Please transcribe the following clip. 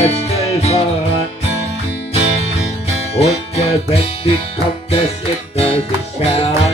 Schnell voran. Und gebändigt kommt es immer sicher.